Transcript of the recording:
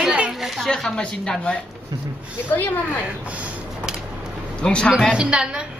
เชื่อคำมาชินดันไว้ เดี๋ยวก็เรียกมาใหม่ ลงชาแมน ชินดันนะ